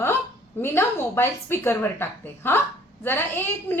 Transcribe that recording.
मी ना मोबाईल स्पीकरवर टाकते. हा, जरा एक मिनिट.